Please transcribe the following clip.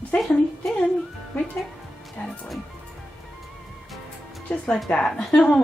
Stay, honey. Stay, honey. Right there. That boy. Just like that.